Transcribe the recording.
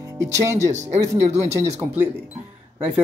It changes. Everything you're doing changes completely, right? If you're